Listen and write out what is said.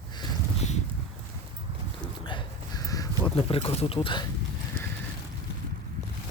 От, наприклад, отут.